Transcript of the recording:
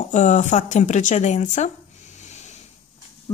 Fatto in precedenza.